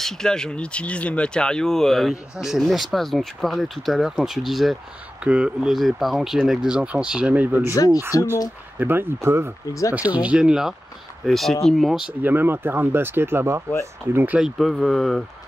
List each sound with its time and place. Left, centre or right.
0.0 s speech: centre
5.2 s speech: centre
7.7 s speech: left
8.7 s speech: right
9.9 s speech: centre
11.2 s speech: centre
12.1 s speech: right
14.4 s speech: centre